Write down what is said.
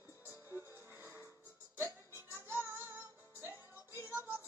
Termina ya, te lo pido por